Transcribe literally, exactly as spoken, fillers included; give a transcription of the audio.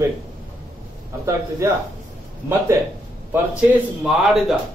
ಅರ್ಥ ಆಗ್ತಿದ್ಯಾ? ಮತ್ತೆ ಪರ್ಚೇಸ್ ಮಾಡಿದ.